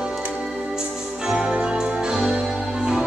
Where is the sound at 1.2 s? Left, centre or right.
Centre.